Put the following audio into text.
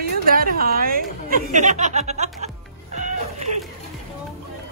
Are you that high?